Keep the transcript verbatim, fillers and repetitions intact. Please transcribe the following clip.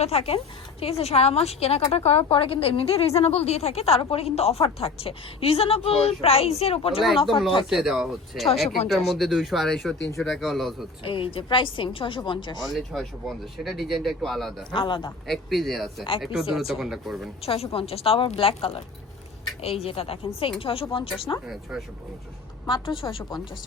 থাকেন, ঠিক আছে? সারা মাস কেনাকাটা করার পরে কিন্তু এমনিতেই রিজনেবল দিয়ে থাকে, তার উপরে কিন্তু অফার থাকছে। রিজনেবল প্রাইসের উপর যখন অফার একদম লসে থাকে। দেওয়া হচ্ছে। এক একটার মধ্যে দুইশো, আড়াইশো, তিনশো টাকাও লস হচ্ছে। এই যে প্রাইস সেম ছয়শো পঞ্চাশ। অনলি ছয়শো পঞ্চাশ। সেটা ডিজাইনটা একটু আলাদা, হ্যাঁ? আলাদা। এক পিসে আছে, একটু এক piece আছে। দ্রুত কন্টাক্ট করবেন। ছয়শো পঞ্চাশ, তাও আবার ব্ল্যাক কালার। এই যেটা দেখেন, সেম ছয়শো পঞ্চাশ না? হ্যাঁ, ছয়শো পঞ্চাশ। মাত্র ছয়শো পঞ্চাশ।